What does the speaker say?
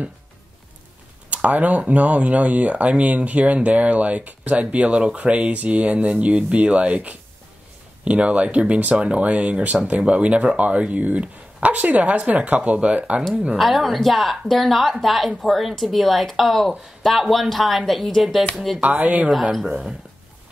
I don't know, you know, I mean, here and there, like, I'd be a little crazy and then you'd be like, you know, like you're being so annoying or something, but we never argued. Actually, there has been a couple, but I don't even remember. Yeah, they're not that important to be like, oh, that one time that you did this and did this. I remember.